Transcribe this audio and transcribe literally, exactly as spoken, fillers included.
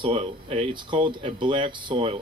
Soil. Uh, it's called a black soil.